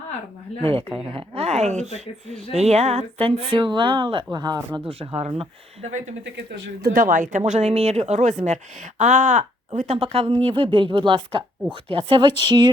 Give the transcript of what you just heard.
Гарно, гляньте. Яка як. Ай, Зразу таке свіженьке, я веселеньке. танцювала. Ой, гарно, дуже гарно. Давайте ми таке теж То давайте, може, не мій розмір. А ви там поки ви мені виберіть, будь ласка, ух ти, а це вечір.